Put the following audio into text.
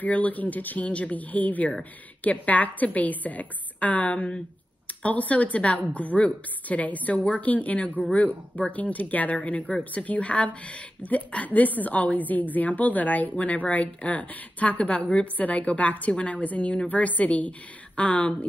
If you're looking to change a behavior, get back to basics. Also, it's about groups today. So working in a group, working together in a group. So if you have, this is always the example that whenever I talk about groups that I go back to when I was in university.